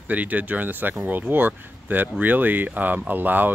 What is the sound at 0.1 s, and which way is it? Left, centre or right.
Speech, right.